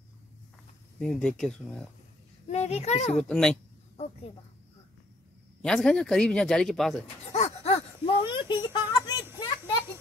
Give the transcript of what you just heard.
नहीं देख के सुना। मैं भी खड़ा किसी को तो नहीं। ओके बाबा। यहाँ से खाना करीब, यहाँ जाली के पास है। मम्मी यहाँ पे इतना डर।